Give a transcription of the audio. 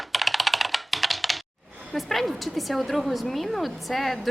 Насправді вчитися у другу зміну — це